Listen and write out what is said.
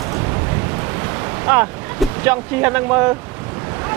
អើចង់ជិះអាហ្នឹងមើល។